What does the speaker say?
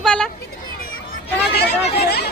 बाला.